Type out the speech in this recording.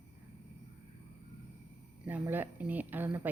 നമ്മൾ ഇനി അതൊന്ന്.